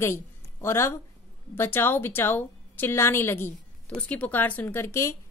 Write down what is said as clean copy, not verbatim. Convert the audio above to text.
गई और अब बचाओ बचाओ चिल्लाने लगी। तो उसकी पुकार सुनकर के।